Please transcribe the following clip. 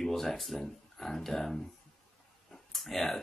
Was excellent, and yeah,